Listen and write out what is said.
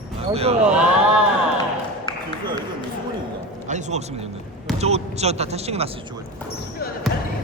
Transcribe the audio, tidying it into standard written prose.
아이고야. 교수야, 이건 수건입니다. 아니, 수고 없습니다, 형님. 저다 다시 챙겨놨어요, 저거.